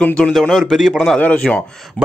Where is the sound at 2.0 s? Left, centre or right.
Left.